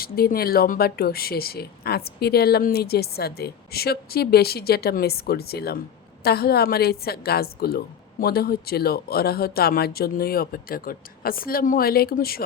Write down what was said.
দিনের লম্বা ট্যুর শেষে আজ ফিরে এলাম নিজের ছাদে। সবচেয়ে বেশি যেটা মিস করছিলাম তা হলো আমার এই গাছগুলো। মনে হচ্ছিল ওরা হয়তো আমার জন্যই অপেক্ষা করছে। আসসালামু আলাইকুম।